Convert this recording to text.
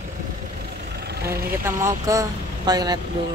Nah, ini kita mau ke toilet dulu.